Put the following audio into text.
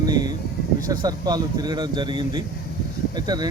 విషసర్పాలు తిరగడం జరిగింది. అయితే.